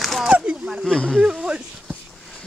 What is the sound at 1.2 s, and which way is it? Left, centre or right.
Speech, centre.